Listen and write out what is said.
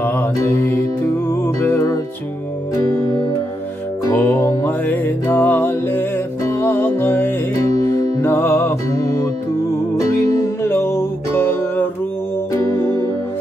Nei tu ber chu kho ngai na le ma ngai na mu tu ring lo kal ru.